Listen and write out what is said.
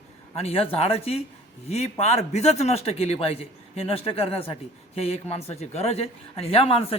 आणि ह्या झाडाची ही पार बीजच नष्ट केली पाहिजे. हे नष्ट करण्यासाठी हे एक माणसाची गरज आहे आणि ह्या माणसाची.